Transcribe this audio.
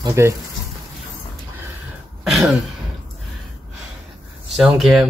Okay. Song khe.